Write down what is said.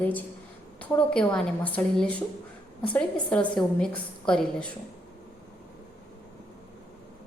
ગઈ છે. થોડોક એવો આને મસળી લેશું. મસળીને સરસ એવું મિક્સ કરી લેશું.